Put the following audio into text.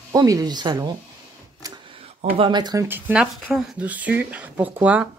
Au milieu du salon, on va mettre une petite nappe dessus. Pourquoi?